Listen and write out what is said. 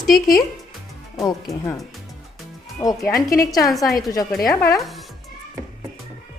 Stick ही. Okay, हां, okay. आणखीन एक चान्स आहे तुझ्याकडे हा बाळा.